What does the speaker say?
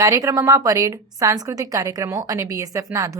કાર્યક્રમમાં પરેડ, સાંસ્કૃતિક કાર્યક્રમો અને બીએસએફના આધુનિક